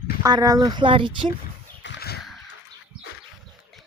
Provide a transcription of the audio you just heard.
Aralıklar için.